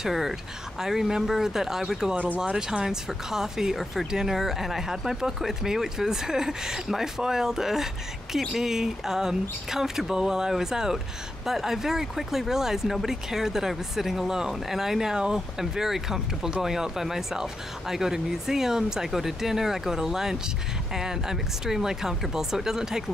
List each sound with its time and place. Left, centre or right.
0.0 s speech: centre
2.1 s speech: right
2.4 s speech: centre